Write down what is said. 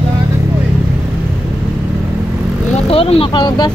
Motor, makagas.